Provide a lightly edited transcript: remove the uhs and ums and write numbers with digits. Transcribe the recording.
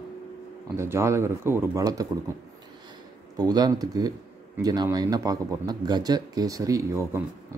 அந்த ஜாதகருக்கு ஒரு பலத்தை கொடுக்கும். இப்போ உதாரணத்துக்கு இங்கே நாம் என்ன பார்க்க போகிறோம்னா கஜ கேசரி யோகம்.